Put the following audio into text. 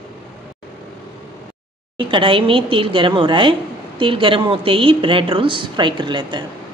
कढ़ाई में तेल गरम हो रहा है। तेल गरम होते ही bread rolls fry कर लेते हैं।